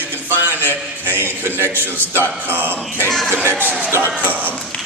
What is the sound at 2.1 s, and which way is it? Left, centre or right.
Speech, right.